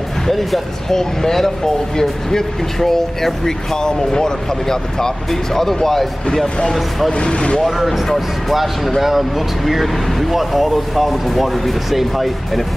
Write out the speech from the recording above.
Then you've got this whole manifold here, because we have to control every column of water coming out the top of these. Otherwise, if you have all this uneven water, it starts splashing around, looks weird. We want all those columns of water to be the same height, and if